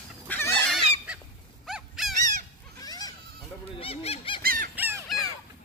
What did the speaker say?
ঠান্ডা পড়ে যেতেছে।